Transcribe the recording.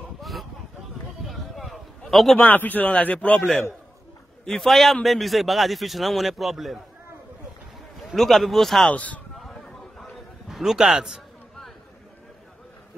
Ọkụ ba na filling station, there's a problem. If fire mgbe mistake baga the filling station, nwere problem. Look at people's house. Look at.